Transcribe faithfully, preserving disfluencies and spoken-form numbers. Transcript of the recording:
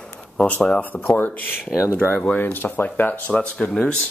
Mostly off the porch and the driveway and stuff like that, so that's good news.